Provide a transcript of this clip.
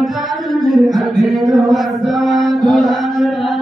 البيض والسواد.